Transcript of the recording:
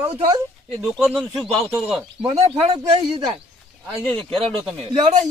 ભાવ થાય? એ દુકાનનો શું ભાવ થતો? મને ફરક પડી ગઈ. આ ઘેરાડો તમે. લેડો.